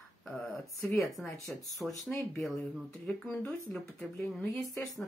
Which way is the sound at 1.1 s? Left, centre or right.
Centre.